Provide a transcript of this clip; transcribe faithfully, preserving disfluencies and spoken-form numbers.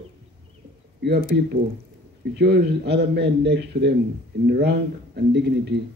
Your people, you chose other men next to them in rank and dignity.